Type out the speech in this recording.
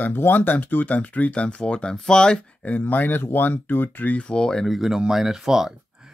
Times 1 times 2 times 3 times 4 times 5, and then minus 1, 2, 3, 4, and we're going to minus 5.